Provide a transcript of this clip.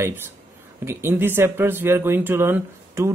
Types. Okay, in these chapters we are going to learn two